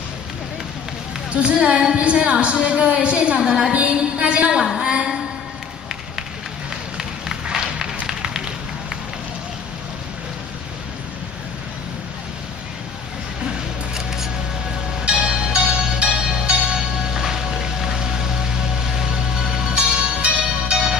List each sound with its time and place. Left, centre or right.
1.3 s a woman's voice: right
4.7 s a sound: right
8.1 s a sound: centre
13.9 s music: centre
15.0 s music: right
16.2 s music: centre
16.4 s music: right
17.1 s music: centre